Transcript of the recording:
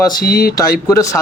Type করে।